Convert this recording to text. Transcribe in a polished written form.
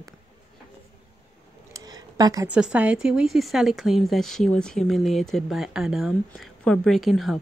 Back at society, we see Sally claims that she was humiliated by Adam for breaking up.